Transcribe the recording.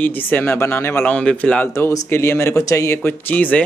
जिसे मैं बनाने वाला हूँ अभी फ़िलहाल। तो उसके लिए मेरे को चाहिए कुछ चीज़ें।